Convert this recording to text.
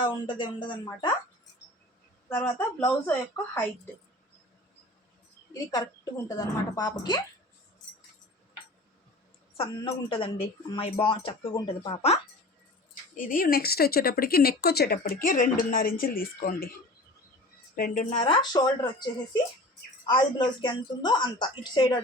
ఉండదు అనమాట. తర్వాత బ్లౌజ్ యొక్క హైట్ ఇది కరెక్ట్గా ఉంటుంది అనమాట. పాపకి సన్నగా ఉంటుందండి అమ్మాయి, చక్కగా ఉంటుంది పాప. ఇది నెక్స్ట్ వచ్చేటప్పటికి నెక్ వచ్చేటప్పటికి 2.5 ఇంచులు తీసుకోండి. 2.5. షోల్డర్ వచ్చేసేసి ఆది బ్లౌజ్కి ఎంత ఉందో అంత ఇటు సైడ్.